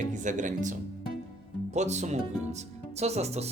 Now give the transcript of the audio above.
Jak i za granicą. Podsumowując, co zastosować?